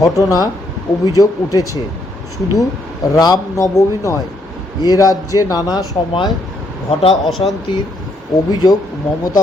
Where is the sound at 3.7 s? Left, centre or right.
Left.